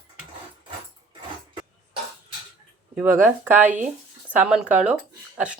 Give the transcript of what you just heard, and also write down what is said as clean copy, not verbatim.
ಇವಾಗ ಕಾಯಿ, ಸಾಮಾನು ಕಾಳು, ಅರಿಶಿನ.